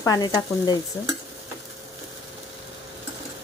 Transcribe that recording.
पाणी टाकून द्यायचं.